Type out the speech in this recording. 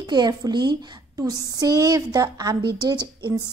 Carefully to save the embedded.